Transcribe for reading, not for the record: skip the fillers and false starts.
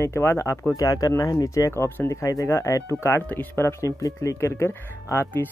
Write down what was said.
के बाद आपको क्या करना है, नीचे एक ऑप्शन दिखाई देगा add to cart, तो इस पर आप सिंपली क्लिक कर कर आप इस।